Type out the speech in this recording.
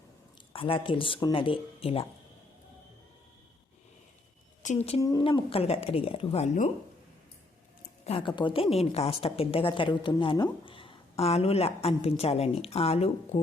అలా తెలుసుకున్నదే ఇలా. చిన్న చిన్న ముక్కలుగా తరిగారు వాళ్ళు. కాకపోతే నేను కాస్త పెద్దగా తరుగుతున్నాను, ఆలులా అనిపించాలని. ఆలు.